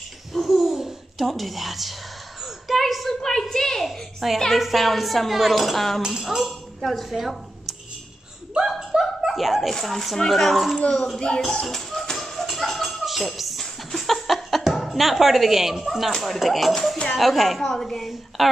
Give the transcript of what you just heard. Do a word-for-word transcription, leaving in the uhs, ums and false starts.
Ooh. Don't do that. Guys, look what I did. Oh yeah, they found some little, um... Oh, that was a fail. Yeah, they found some little, found some little of these ships. Not part of the game. Not part of the game. Yeah, okay. Not part of the game. All